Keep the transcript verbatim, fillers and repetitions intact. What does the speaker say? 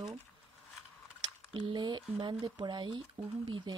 Le mande por ahí un video.